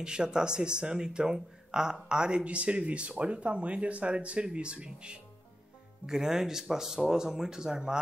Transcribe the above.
A gente já está acessando então a área de serviço. Olha o tamanho dessa área de serviço, gente. Grande, espaçosa, muitos armários.